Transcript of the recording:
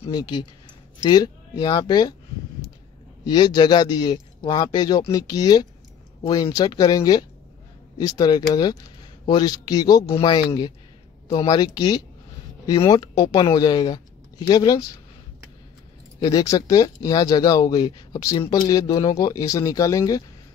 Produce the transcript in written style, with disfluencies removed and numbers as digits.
अपनी की। फिर यहाँ पे ये जगह दी है, वहाँ पे जो अपनी की है वो इंसर्ट करेंगे इस तरह से और इस की को घुमाएंगे तो हमारी की रिमोट ओपन हो जाएगा। ठीक है फ्रेंड्स, ये देख सकते हैं यहाँ जगह हो गई। अब सिंपल ये दोनों को ऐसे निकालेंगे।